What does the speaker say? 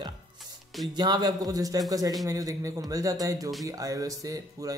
तो यहाँ पे आपको कुछ इस टाइप का सेटिंग मेन्यू देखने को मिल जाता है, जो भी iOS से पूरा।